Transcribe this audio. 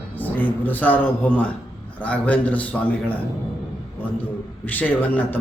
ಶ್ರೀ ಗುರುಸಾರ್ವಭೌಮ ರಾಘವೇಂದ್ರ ಸ್ವಾಮಿಗಳ ಒಂದು ವಿಷಯವನ್ನು.